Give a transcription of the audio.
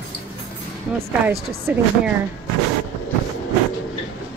And this guy's just sitting here.